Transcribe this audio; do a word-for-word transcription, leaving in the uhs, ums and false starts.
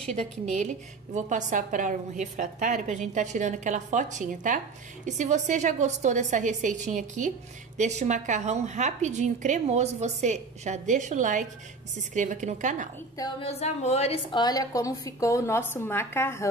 Aqui nele, eu vou passar para um refratário pra gente tá tirando aquela fotinha, tá? E se você já gostou dessa receitinha aqui, deste macarrão rapidinho, cremoso, você já deixa o like e se inscreva aqui no canal. Então, meus amores, olha como ficou o nosso macarrão.